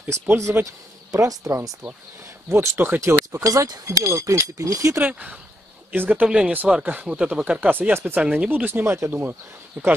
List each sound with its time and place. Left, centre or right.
0.5 s speech: right
1.1 s speech: right
2.5 s speech: right
3.3 s speech: right
5.0 s speech: centre